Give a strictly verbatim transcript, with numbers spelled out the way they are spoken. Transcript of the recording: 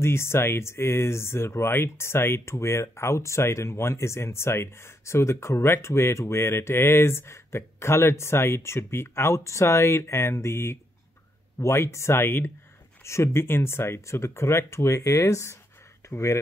These sides is the right side to wear outside and one is inside. So the correct way to wear it is the colored side should be outside and the white side should be inside. So the correct way is to wear it.